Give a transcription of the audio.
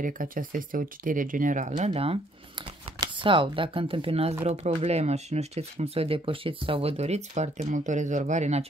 Că aceasta este o citire generală, da? Sau dacă întâmpinați vreo problemă și nu știți cum să o depășiți sau vă doriți foarte mult o rezolvare în acel